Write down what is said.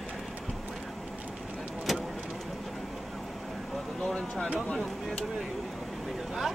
Well, the Northern China one is.